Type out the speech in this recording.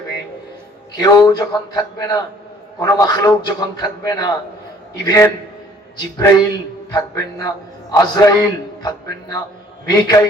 কেউ যখন থাকবে না, কোন মাখলুক যখন থাকবে না, ইভেন জিব্রাইল থাকবেন না, আজরাইল থাকবেন না, মিকাইল।